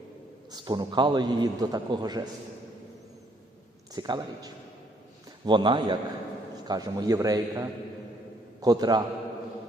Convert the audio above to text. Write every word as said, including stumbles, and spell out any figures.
спонукало її до такого жесту? Цікава річ. Вона, як, скажімо, єврейка, котра